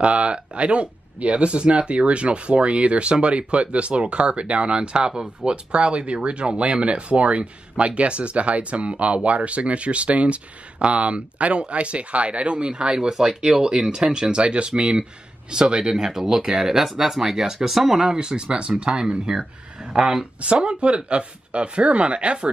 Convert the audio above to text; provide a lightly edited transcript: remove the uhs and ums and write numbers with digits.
Yeah, this is not the original flooring either. Somebody put this little carpet down on top of what's probably the original laminate flooring. My guess is to hide some water signature stains. I say hide. I don't mean hide with like ill intentions. I just mean so they didn't have to look at it. That's my guess, because someone obviously spent some time in here. Someone put a fair amount of effort